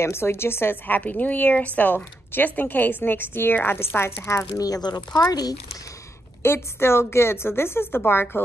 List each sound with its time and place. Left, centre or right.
0.0 s a woman's voice: left
4.6 s speech: left
6.4 s speech: left